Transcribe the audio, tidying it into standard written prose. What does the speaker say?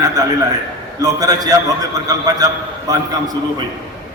आलेला आहे. लवकरच या भव्य प्रकल्पाच्या बांधकाम सुरू होईल.